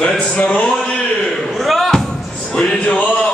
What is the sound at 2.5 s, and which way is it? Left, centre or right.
Speech, centre.